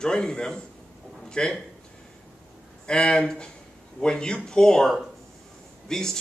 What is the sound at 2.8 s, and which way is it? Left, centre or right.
Speech, centre.